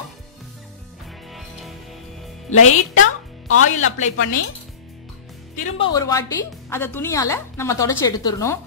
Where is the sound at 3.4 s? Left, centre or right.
Left.